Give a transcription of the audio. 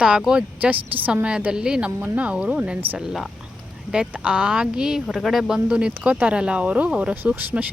ಆಗೋ ಜಸ್ಟ್ ಸಮಯದಲ್ಲಿ ನಮ್ಮನ್ನು ಅವರು ನೆನೆಸಲ್ಲ. ಡೆತ್ ಆಗಿ ಹೊರಗಡೆ ಬಂದು ನಿಂತ್ಕೋತಾರಲ್ಲ ಅವರು, ಅವರ ಸೂಕ್ಷ್ಮ.